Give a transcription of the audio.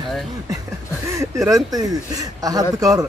Yaraantaydii hadda ka hor.